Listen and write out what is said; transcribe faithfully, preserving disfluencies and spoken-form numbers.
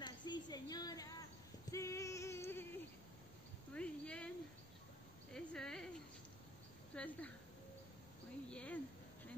Sí, señora. Sí. Muy bien. Eso es. Suelta. Muy bien.